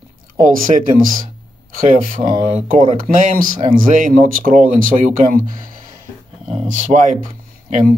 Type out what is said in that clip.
All settings have correct names and they not scrolling, so you can swipe and